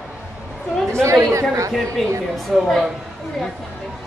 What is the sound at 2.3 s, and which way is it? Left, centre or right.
Speech, centre.